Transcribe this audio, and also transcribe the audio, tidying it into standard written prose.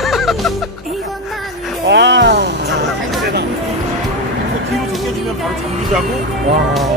와, 뒤로 제껴주면 바로 전기자고. 와.